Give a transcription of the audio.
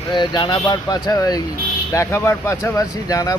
জানাবার দেখাবার পাশাপাশি জানাবো।